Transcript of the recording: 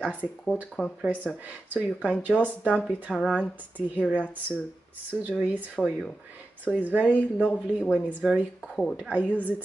As a cold compressor. So you can just damp it around the area to soothe it for you. So it's very lovely when it's very cold. I use it.